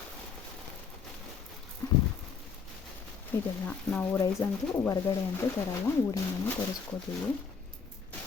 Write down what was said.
ಇದೆಲ್ಲ ನಾವು ರೈಸ್ ಅಂತೂ ಹೊರ್ಗಡೆ ಅಂತೂ ತರಲ್ಲ, ಊರಿಂದನೇ ತರಿಸ್ಕೋತೀವಿ.